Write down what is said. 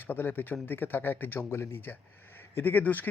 হাসপাতালের পেছনের দিকে থাকা একটি জঙ্গলে নিয়ে যায়। এদিকে দুষ্কৃতী।